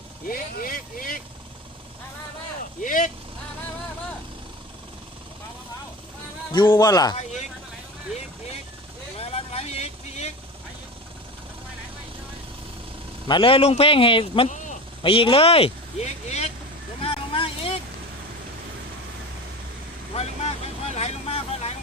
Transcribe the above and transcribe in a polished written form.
อีก อีก อีก อีก อยู่บ่ล่ะ อีก อีก อีก ไหล ไหล อีก อีก มาเลยลุงเพ่ง ให้มันไปอีกเลย อีก อีก ลงมา ลงมาอีก ค่อยลงมา ค่อยๆ ไหลลงมา ค่อยไหลลง